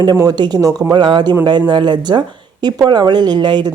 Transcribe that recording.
അവന്റെ മുഖത്തേക്ക് നോക്കുമ്പോൾ ആദ്യമുണ്ടായിരുന്ന ആ ലജ്ജ ഇപ്പോൾ അവളിൽ ഇല്ലായിരുന്നു.